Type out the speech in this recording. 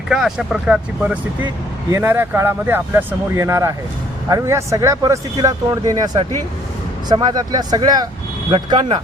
का अशा प्रकारची परिस्थिती येणाऱ्या काळामध्ये आपल्यासमोर येणार आहे आणि या सगळ्या परिस्थितीला तोंड देण्यासाठी समाजातल्या सगळ्या घटकांना.